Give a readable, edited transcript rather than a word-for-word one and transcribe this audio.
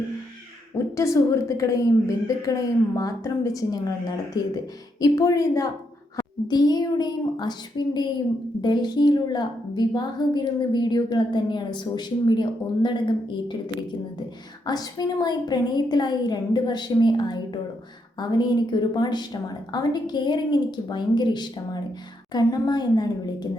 ഉറ്റ സുഹൃത്തുക്കളെയും ബന്ധുക്കളെയും മാത്രം വെച്ച് ഞങ്ങൾ നടത്തിയത്. ഇപ്പോഴിതാ ദിയയുടെയും അശ്വിന്റെയും ഡൽഹിയിലുള്ള വിവാഹ വിരുന്ന് വീഡിയോകളെ തന്നെയാണ് സോഷ്യൽ മീഡിയ ഒന്നടങ്കം ഏറ്റെടുത്തിരിക്കുന്നത്. അശ്വിനുമായി പ്രണയത്തിലായി 2 വർഷമേ ആയിട്ടുള്ളൂ. അവനെ എനിക്ക് ഒരുപാട് ഇഷ്ടമാണ്. അവന്റെ കെയറിങ് എനിക്ക് ഭയങ്കര ഇഷ്ടമാണ്. കണ്ണമ്മ എന്നാണ് വിളിക്കുന്നത്.